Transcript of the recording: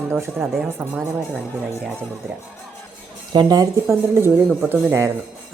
സന്തോഷത്തിൽ അദ്ദേഹം സമ്മാനമായിട്ട് നൽകിയതാണ് ഈ രാജമുദ്ര. 2012 ജൂലൈ 31-നായിരുന്നു.